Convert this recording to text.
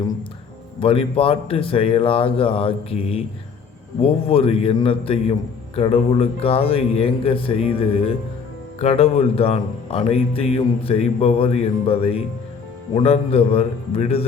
வழிபாட்டு செயலாக ஆக்கி ஒவ்வொரு எண்ணத்தையும் கடவுளுக்காக ஏங்க செய்து கடவுள்தான் அனைத்தையும் செய்பவர் என்பதை உணர்ந்தவர் விடுதலை.